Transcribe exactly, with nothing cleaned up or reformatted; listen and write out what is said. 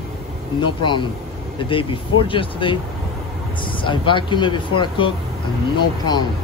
no problem. The day before yesterday, I vacuum it before I cook, and no problem.